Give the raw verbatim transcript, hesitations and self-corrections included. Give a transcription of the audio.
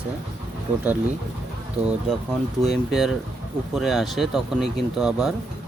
Totally. তো যখন two ampere উপরে আসে তখনই কিন্তু আবার।